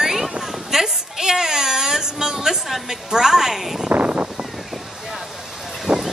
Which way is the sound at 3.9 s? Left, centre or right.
Right.